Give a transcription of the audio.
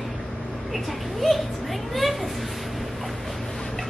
Your technique is magnificent.